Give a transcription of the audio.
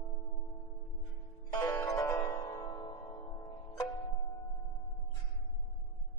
(no speech)